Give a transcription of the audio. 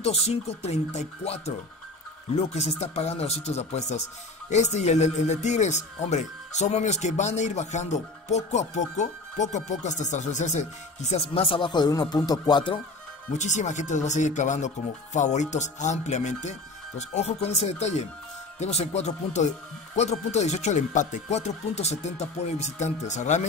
5.34 lo que se está pagando en los sitios de apuestas. Este y el de Tigres, hombre, son momios que van a ir bajando poco a poco, poco a poco hasta establecerse quizás más abajo del 1.4. Muchísima gente los va a seguir clavando como favoritos ampliamente. Entonces, ojo con ese detalle. Tenemos el 4.18 el empate, 4.70 por el visitante. O sea, realmente.